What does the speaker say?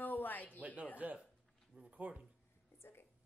No idea. Wait, no, Jeff. We're recording. It's okay.